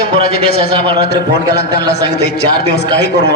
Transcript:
शंभूराजे देसाई साहेबांना रात्री फोन केला आणि त्यांना सांगितलं, 4 दिवस काही करू.